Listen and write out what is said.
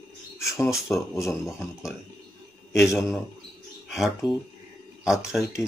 সমস্ত ওজন বহন করে। এজন্য হাঁটু আর্থ্রাইটিস।